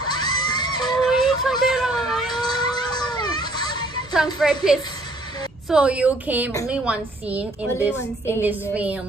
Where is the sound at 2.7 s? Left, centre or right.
Centre.